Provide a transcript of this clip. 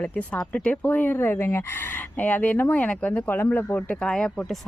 சாப்பிட்டுட்டே போயிடுறதுங்க. அது என்னமோ எனக்கு வந்து குழம்புல போட்டு காயாக போட்டு.